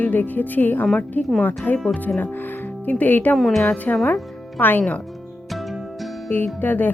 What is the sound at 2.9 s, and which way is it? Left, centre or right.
Speech, left.